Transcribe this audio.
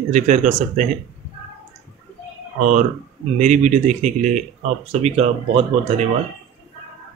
Repair कर सकते हैं। और मेरी वीडियो देखने के लिए आप सभी का बहुत बहुत धन्यवाद।